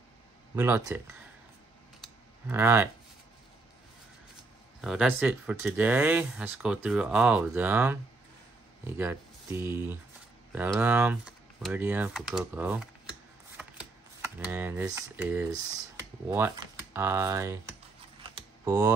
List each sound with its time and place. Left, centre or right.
0.6 s speech: centre
2.4 s speech: centre
4.8 s speech: centre
18.3 s typing: centre